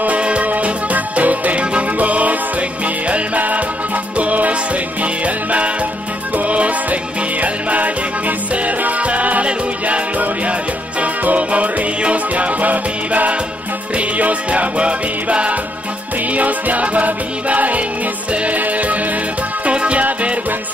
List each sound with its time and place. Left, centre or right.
0.0 s music: right
20.0 s music: right